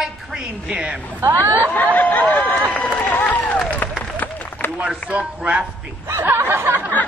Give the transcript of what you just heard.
I creamed him. You are so crafty.